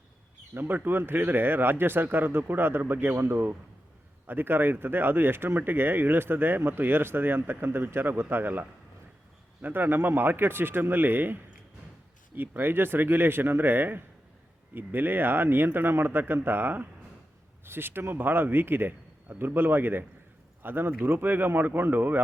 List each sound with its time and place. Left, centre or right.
0.5 s a man's voice: right